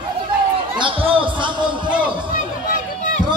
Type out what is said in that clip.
Ya terus, sambung terus.